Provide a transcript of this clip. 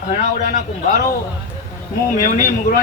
હણાવડાના કુંભારો, હું મેવની મુગરાણી.